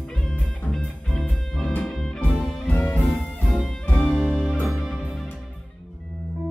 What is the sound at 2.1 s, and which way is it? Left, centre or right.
Music, left.